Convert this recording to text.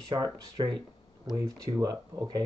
Sharp, straight, wave 2 up, okay?